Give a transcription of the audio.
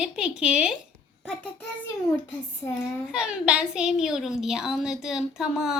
Ne peki? Patates yumurtası. Ben sevmiyorum diye anladım. Tamam.